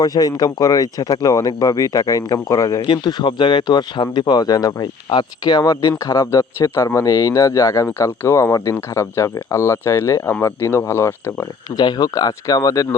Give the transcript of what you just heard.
পয়সা ইনকাম করার ইচ্ছা থাকলে অনেকভাবেই টাকা ইনকাম করা যায়, কিন্তু সব জায়গায় তো আর শান্তি পাওয়া যায় না ভাই। আজকে আমার দিন খারাপ যাচ্ছে, তার মানে এই না যে আগামীকালকেও আমার দিন খারাপ যাবে। আল্লাহ চাইলে আমার দিনও ভালো আসতে পারে। যাই হোক, আজকে আমাদের।